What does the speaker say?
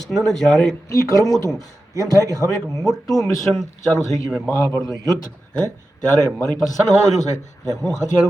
કૃષ્ણને જ્યારે એ કરવું હતું, એમ થાય કે હવે એક મોટું મિશન ચાલુ થઈ ગયું, મહાભારતનું યુદ્ધ, હે, ત્યારે મારી પાસે સમય હોવો જોશે એટલે હું હથિયાર.